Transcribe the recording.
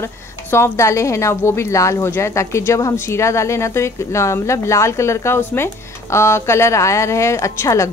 सौंफ डाले हैं ना वो भी लाल हो जाए, ताकि जब हम शीरा डालें ना तो एक मतलब लाल कलर का उसमें कलर आया रहे, अच्छा लग।